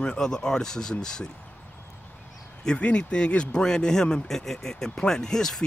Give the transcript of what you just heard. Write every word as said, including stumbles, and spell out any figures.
Other artists in the city. If anything, it's branding him and, and, and, and planting his feet.